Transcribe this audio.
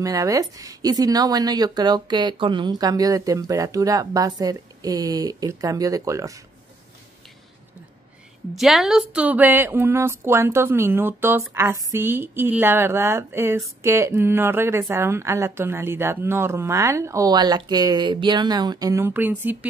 Primera vez, y si no, bueno, yo creo que con un cambio de temperatura va a ser el cambio de color. Ya los tuve unos cuantos minutos así y la verdad es que no regresaron a la tonalidad normal o a la que vieron en un principio.